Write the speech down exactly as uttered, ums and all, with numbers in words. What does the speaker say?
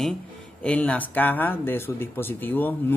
En las cajas de sus dispositivos.